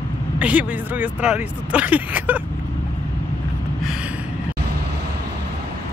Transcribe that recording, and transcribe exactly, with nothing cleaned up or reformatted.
Ima i s druge strane isto toliko.